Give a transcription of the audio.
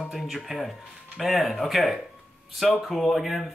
Something Japan. Man, okay. So cool. Again,